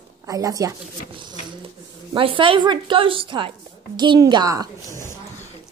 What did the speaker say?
I love ya. My favourite ghost type, Gengar.